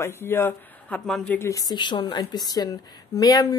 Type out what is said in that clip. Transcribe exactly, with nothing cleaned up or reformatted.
Hier hat man wirklich sich schon ein bisschen mehr Mühe.